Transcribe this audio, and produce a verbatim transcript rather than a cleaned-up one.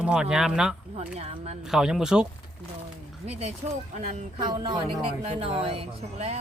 หอดยามเนาะ หอดยามมัน ข้าวยังบ่สุก โดยมีแต่ชุกอันนั้นข้าวน้อยเล็กๆน้อยๆชุกแล้ว.